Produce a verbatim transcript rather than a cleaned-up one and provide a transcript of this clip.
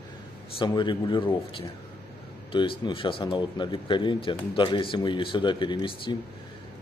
Самой регулировки. То есть, ну, сейчас она вот на липкой ленте, ну, даже если мы ее сюда переместим,